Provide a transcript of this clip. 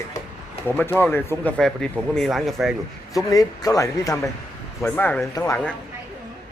ผมมาชอบเลยซุ้มกาแฟพอดีผมก็มีร้านกาแฟอยู่ ซุ้มนี้เท่าไหร่ที่พี่ทำไป สวยมากเลยทั้งหลังอะ หมายถึง